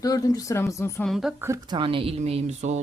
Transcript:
Dördüncü sıramızın sonunda 40 tane ilmeğimiz oldu.